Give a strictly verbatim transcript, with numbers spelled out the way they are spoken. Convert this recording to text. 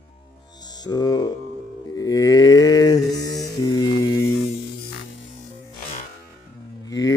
So A C.